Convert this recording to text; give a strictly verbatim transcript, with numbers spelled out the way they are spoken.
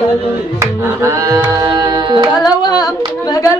መጋለዋ መጋል።